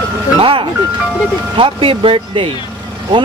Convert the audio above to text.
Ma, happy birthday.